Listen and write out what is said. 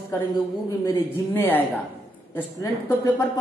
करेंगे वो भी मेरे जिम्मे आएगा। स्टूडेंट तो पेपर।